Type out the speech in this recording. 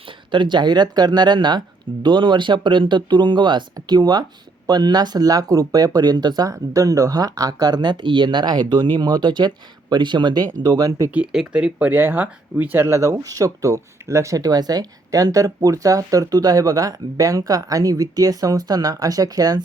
तर जाहिरात करणाऱ्यांना 2 वर्षापर्यंत तुरुंगवास किंवा 50 लाख रुपयापर्यंतचा दंड हा आकारण्यात येणार आहे. दोन्ही महत्त्वाचे आहेत. परीक्षेमध्ये दोघांपैकी एक तरी पर्याय हा विचारला जाऊ शकतो, लक्षात ठेवायचा आहे. त्यानंतर पुढचा तरतूद आहे बघा, बँका आणि वित्तीय संस्थांना अशा खेळांसाठी.